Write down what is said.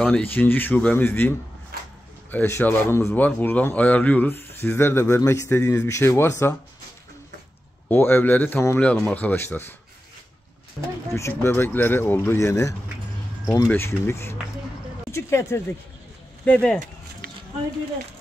Yani ikinci şubemiz diyeyim. Eşyalarımız var. Buradan ayarlıyoruz. Sizler de vermek istediğiniz bir şey varsa o evleri tamamlayalım arkadaşlar. Küçük bebekleri oldu yeni. 15 günlük. Küçük getirdik. Bebe. Ay böyle.